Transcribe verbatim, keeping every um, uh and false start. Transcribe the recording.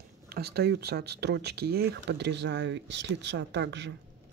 Остаются отстрочки, я их подрезаю и с лица также.